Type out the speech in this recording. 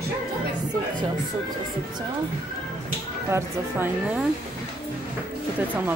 Subcio, subcio, subcio. Bardzo fajny. Tutaj co ma?